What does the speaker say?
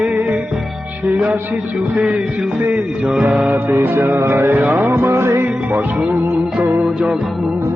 সে আসে চুপে চুপে জড়াতে চায় আমার এই বসন্ত যখন।